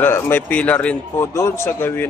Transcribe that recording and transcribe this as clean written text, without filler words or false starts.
May pila rin po doon sa gawin.